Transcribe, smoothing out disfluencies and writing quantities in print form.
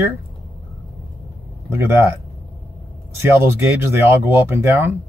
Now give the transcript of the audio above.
Look at that. See all those gauges? They all go up and down.